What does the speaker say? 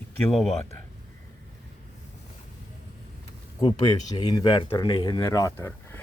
КВт. Купився інверторний генератор.